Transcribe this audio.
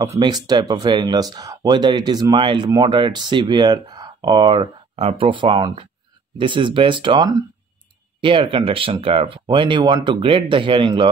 Of mixed type of hearing loss, whether it is mild, moderate, severe or profound. This is based on air conduction curve. When you want to grade the hearing loss,